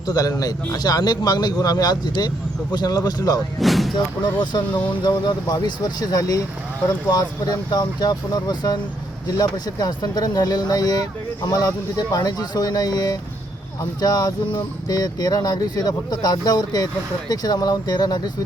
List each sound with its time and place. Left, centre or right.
0.1 s speech: left
3.6 s speech: centre
3.9 s speech: left
5.6 s speech: left